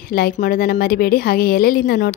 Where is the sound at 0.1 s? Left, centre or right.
Left.